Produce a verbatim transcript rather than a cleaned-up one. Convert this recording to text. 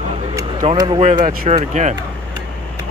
Don't ever wear that shirt again.